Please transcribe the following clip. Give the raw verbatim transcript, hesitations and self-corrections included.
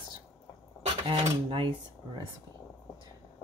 And nice recipe.